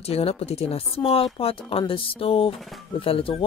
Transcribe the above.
You're going to put it in a small pot on the stove with a little